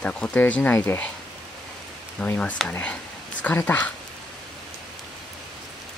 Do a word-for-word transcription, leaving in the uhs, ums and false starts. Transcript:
コテージ内で飲みますかね。疲れた。